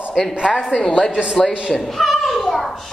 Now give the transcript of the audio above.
In passing legislation.